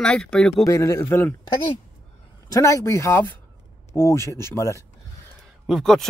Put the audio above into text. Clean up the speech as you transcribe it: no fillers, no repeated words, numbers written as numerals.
Tonight, being a good, being a little villain. Peggy, tonight we have, oh, you can smell it. We've got